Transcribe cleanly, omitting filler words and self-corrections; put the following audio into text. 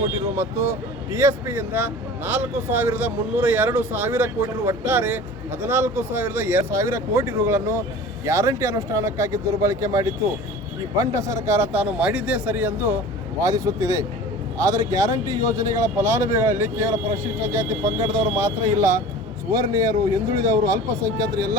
ಕೋಟಿ ರು ಮತ್ತು TSPಯಿಂದ 4,302 ಸಾವಿರ ಕೋಟಿ ರು, ಒಟ್ಟಾರೆ 14,000 ಸಾವಿರ ಕೋಟಿ ರುಗಳನ್ನು ಗ್ಯಾರಂಟಿ ಅನುಷ್ಠಾನಕ್ಕಾಗಿ ದುರ್ಬಳಕೆ ಮಾಡಿತ್ತು. ಈ ಬಂಡ ಸರ್ಕಾರ ತಾನು ಮಾಡಿದ್ದೇ ಸರಿ ಎಂದು ವಾದಿಸುತ್ತಿದೆ. ಆದರೆ ಗ್ಯಾರಂಟಿ ಯೋಜನೆಗಳ ಫಲಾನುಭವಿಗಳಲ್ಲಿ ಕೇವಲ ಪರಿಶಿಷ್ಟ ಜಾತಿ ಪಂಗಡದವರು ಮಾತ್ರ ಇಲ್ಲ, ಸುವರ್ಣೀಯರು, ಹಿಂದುಳಿದವರು, ಅಲ್ಪಸಂಖ್ಯಾತರು ಎಲ್ಲ.